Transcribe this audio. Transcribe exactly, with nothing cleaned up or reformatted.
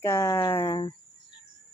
Ka.